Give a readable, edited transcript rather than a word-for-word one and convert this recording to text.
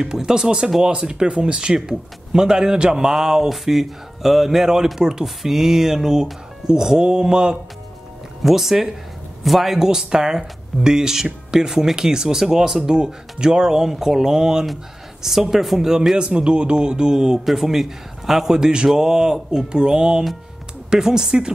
Então, se você gosta de perfumes tipo Mandarina de Amalfi, Neroli Portofino, o Roma, você vai gostar deste perfume aqui. Se você gosta do Dior Homme Cologne, são perfumes mesmo do perfume Acqua di Gio, o Pour Homme, perfumes cítricos.